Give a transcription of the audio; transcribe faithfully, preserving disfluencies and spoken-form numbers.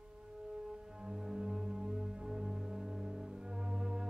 (no speech)